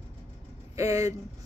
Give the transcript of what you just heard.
And